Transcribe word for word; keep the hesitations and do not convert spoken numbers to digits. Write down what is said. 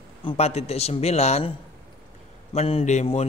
empat titik sembilan.